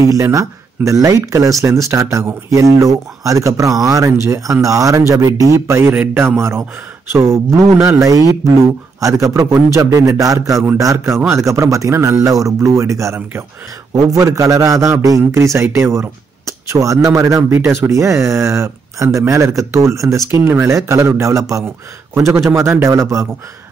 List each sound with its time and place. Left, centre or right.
0.1 s a man's voice: right